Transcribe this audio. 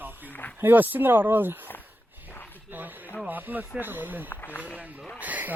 ఇక వస్తుంది రా రోజు. వాటర్లు వస్తాయి.